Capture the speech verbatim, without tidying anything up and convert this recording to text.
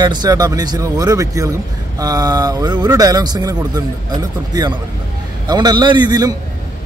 ആർട്ടിസ്റ്റായിട്ട് അഭിനയിച്ചിരുന്ന ഓരോ വ്യക്തികൾക്കും ആ, ഒരു- ഓരോ ഡയലോഗ്സ് എങ്കിലും കൊടുത്തിട്ടുണ്ട്. അതിൽ തൃപ്തിയാണ് അവരെല്ലാം. അതുകൊണ്ട് എല്ലാ രീതിയിലും.